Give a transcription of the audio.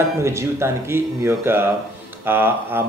ఆధ్యాత్మిక జీవితానికి మీ యొక్క ఆ